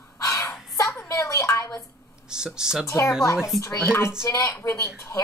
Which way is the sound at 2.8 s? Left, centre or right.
Left.